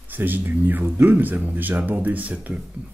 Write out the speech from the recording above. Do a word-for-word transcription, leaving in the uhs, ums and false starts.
Il s'agit du niveau deux, nous avons déjà abordé cette